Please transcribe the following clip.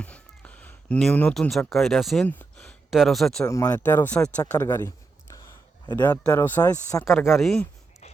New নতুন চাক্কা। এটা আছেন 13 সাইজ, মানে 13 সাইজ চাক্কার গাড়ি। এটা 13 সাইজ চাক্কার গাড়ি।